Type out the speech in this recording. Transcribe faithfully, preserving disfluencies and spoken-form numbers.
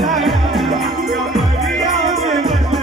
कमरिया में।